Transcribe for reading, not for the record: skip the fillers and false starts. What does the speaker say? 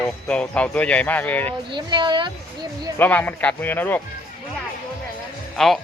เต่าตัวใหญ่มากเลย โอ้ยิ้มเร็วยิ้มยิ้ม ระวังมันกัดมือนะลูก เอา